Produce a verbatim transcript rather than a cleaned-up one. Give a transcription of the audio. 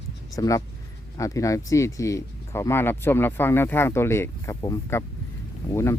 สำหรับ อ่าพี่น้อง FC ที่เขามารับชมรับฟังแนวทางตัวเลขครับผมกับ อูน้ำ